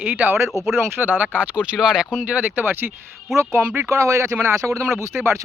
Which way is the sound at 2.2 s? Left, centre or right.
Right.